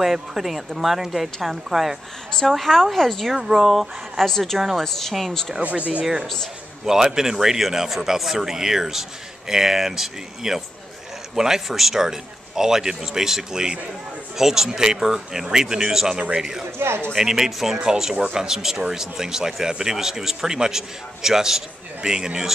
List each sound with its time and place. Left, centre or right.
0.0 s a woman's voice: centre
5.6 s speech: right
6.2 s speech: centre
6.9 s speech: centre
16.7 s speech: right
17.2 s speech: centre